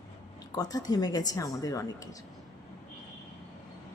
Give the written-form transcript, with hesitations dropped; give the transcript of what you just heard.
কথা থেমে গেছে আমাদের অনেকের।